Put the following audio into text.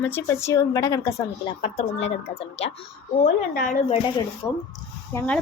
അമ്മച്ചി പച്ചി ഇവിടെ കിടക്കാൻ ശ്രമിക്കില്ല, അപ്പുറത്തെ റൂമിലേക്ക് കിടക്കാൻ ശ്രമിക്കുക. ഓല് രണ്ടാളും ഇവിടെ കിടക്കും. ഞങ്ങൾ.